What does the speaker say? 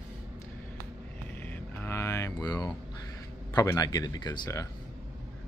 And I will probably not get it because